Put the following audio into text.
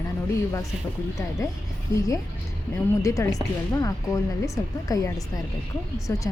ನೋಡಿ, ಇವಾಗ ಸ್ವಲ್ಪ ಕುದೀತಾ ಇದೆ. ಹೀಗೆ ಮುದ್ದೆ ತಳಿಸ್ತೀವಲ್ವ, ಆ ಕೋಲ್ನಲ್ಲಿ ಸ್ವಲ್ಪ ಕೈ ಆಡಿಸ್ತಾ ಇರಬೇಕು. ಸೊ.